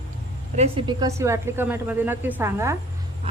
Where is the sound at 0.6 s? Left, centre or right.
Centre.